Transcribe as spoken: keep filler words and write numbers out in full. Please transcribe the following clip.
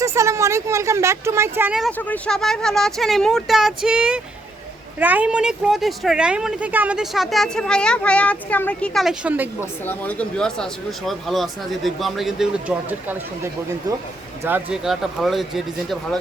আসসালামু আলাইকুম, welcome back to my channel. আশা করি সবাই ভালো আছেন। এই মুহূর্তে আছি রাহিমণি ক্লথ স্টোর। রাহিমণি থেকে আমাদের সাথে আছে ভাইয়া। ভাইয়া, আজকে আমরা কি কালেকশন দেখব? আসসালামু আলাইকুম ভিউয়ার্স, আশা করি সবাই ভালো আছেন। আজকে দেখবো আমরা কিন্তু এগুলো জর্জেট কালেকশন দেখবো কিন্তু যার যে কালারটা ভালো লাগে, যে ডিজাইনটা ভালো লাগে।